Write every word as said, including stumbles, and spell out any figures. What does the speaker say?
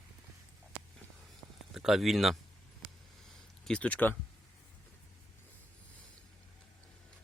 Така вільна кісточка.